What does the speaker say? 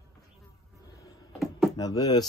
Now this